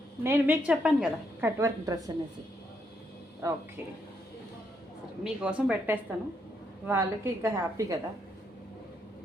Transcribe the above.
నేను మీకు చెప్పాను కదా cut work dress అనేసి. ఓకే, సరే, మీకోసం పెట్టేస్తాను, వాళ్ళకి ఇంకా హ్యాపీ కదా.